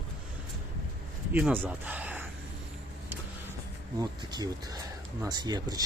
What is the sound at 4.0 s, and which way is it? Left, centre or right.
Speech, centre.